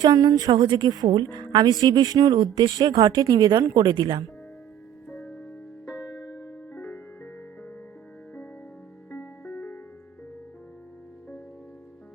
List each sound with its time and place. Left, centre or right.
0.0 s speech: right
1.8 s speech: right
2.1 s speech: right
5.9 s music: left
6.7 s music: left
9.0 s music: left
9.6 s music: left